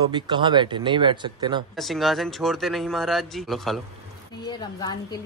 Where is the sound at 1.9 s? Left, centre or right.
Centre.